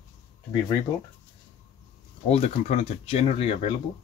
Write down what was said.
to be rebuilt. All the components are generally available.